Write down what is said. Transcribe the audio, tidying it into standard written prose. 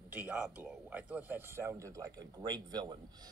Diablo. I thought that sounded like a great villain.